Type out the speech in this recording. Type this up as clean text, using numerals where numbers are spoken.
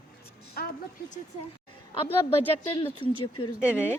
Abla peçete. Abla bacaklarını da turuncu yapıyoruz. Evet.